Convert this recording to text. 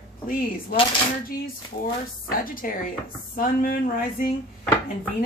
Please, love energies for Sagittarius, Sun, Moon, Rising, and Venus.